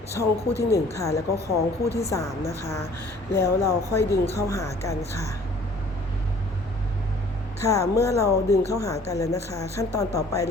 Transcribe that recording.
ช่องคู่ที่1ค่ะแล้วก็คล้องคู่ที่3นะคะแล้วเราค่อยดึงเข้าหากันค่ะ ค่ะเมื่อเราดึงเข้าหากันแล้วนะคะขั้นตอนต่อไป